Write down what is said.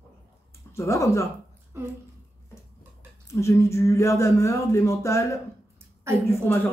Ça va comme ça? J'ai mis du Leerdammer, de l'emmental et du fromage.